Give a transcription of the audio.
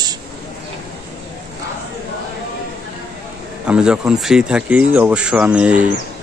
আমি যখন ফ্রি থাকি অবশ্য আমি এই